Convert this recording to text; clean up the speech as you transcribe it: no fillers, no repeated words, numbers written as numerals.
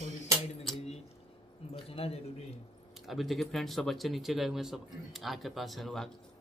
Side में कीजिए, बचना जरूरी है। अभी देखिए फ्रेंड्स, सब बच्चे नीचे गए हुए हैं, सब आग के पास है लोग आग।